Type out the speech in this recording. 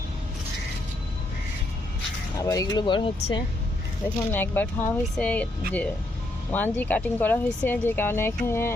আবার এগুলো বড় হচ্ছে। দেখুন, একবার খাওয়া হয়েছে, যে 1G cutting করা হয়েছে, যে কারণে এখানে।